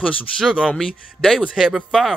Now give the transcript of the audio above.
Put some sugar on me. They was having fire.